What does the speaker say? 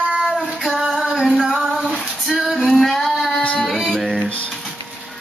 I'm coming home tonight. It's a little glass.